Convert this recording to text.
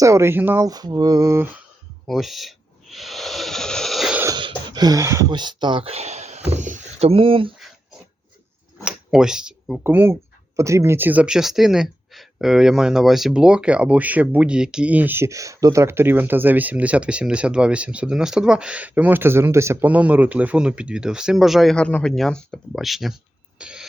Це оригінал. Ось. Ось так. Тому ось, кому потрібні ці запчастини, я маю на увазі блоки або ще будь-які інші до тракторів МТЗ 80, 82, 892, ви можете звернутися по номеру телефону під відео. Всім бажаю гарного дня, до побачення.